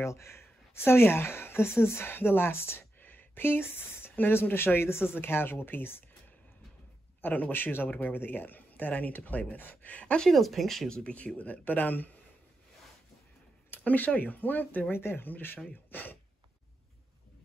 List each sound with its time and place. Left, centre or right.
0.0 s speech: left
7.2 s speech: left
10.2 s speech: centre
11.1 s speech: left
13.7 s speech: left